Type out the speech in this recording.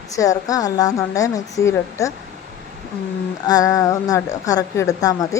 ചേർക്കാം, അല്ലാന്നുണ്ടെങ്കിൽ മിക്സിയിലിട്ട് ഒന്ന് കറക്കിയെടുത്താൽ മതി.